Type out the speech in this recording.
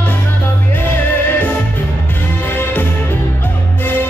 Nada bien.